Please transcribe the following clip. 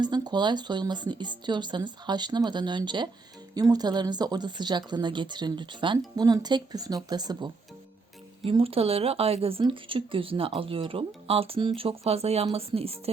Kolay soyulmasını istiyorsanız haşlamadan önce yumurtalarınızı oda sıcaklığına getirin lütfen. Bunun tek püf noktası bu. Yumurtaları aygazın küçük gözüne alıyorum. Altının çok fazla yanmasını istemiyorum.